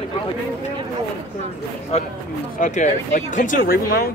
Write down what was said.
Okay, like come to the Raven Lounge.